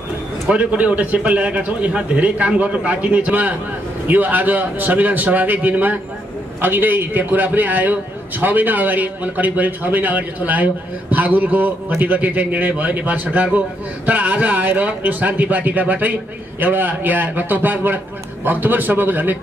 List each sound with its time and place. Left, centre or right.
0.5 s a man's voice: right